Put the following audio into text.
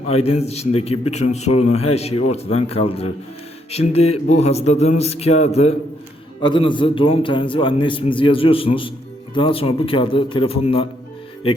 Aileniz içindeki bütün sorunu, her şeyi ortadan kaldırır. Şimdi bu hazırladığımız kağıdı adınızı, doğum tarihinizi ve anne isminizi yazıyorsunuz. Daha sonra bu kağıdı telefonla